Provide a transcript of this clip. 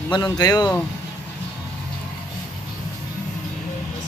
Manon kayo.